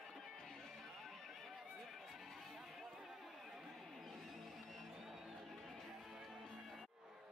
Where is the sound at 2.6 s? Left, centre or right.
Centre.